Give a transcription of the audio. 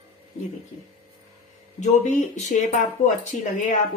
ये देखिए, जो भी शेप आपको अच्छी लगे आप।